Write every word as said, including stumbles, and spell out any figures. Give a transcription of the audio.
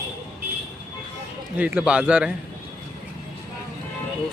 हे इथलं बाजार आहे. तो.